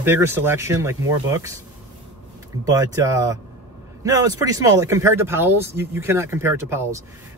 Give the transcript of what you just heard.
Bigger selection, like more books. But no, it's pretty small. Like compared to Powell's, you cannot compare it to Powell's.